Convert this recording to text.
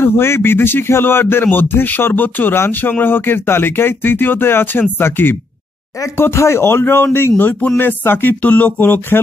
হয়ে বিদেশি খেলোয়াড়দের মধ্যে সর্বোচ্চ রান সংগ্রাহকের তালিকায় তৃতীয়তে আছেন সাকিব। এক কথায় অলরাউন্ডিং নৈপুণ্যে সাকিব তুল্য কোনো।